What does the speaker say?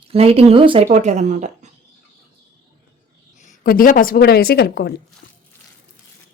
Lighting సరిపోవట్లేదు అనమాట. కొద్దిగా పసుపు కూడా వేసి కలుపుకోవాలి.